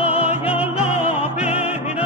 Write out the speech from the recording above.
Ya la pena.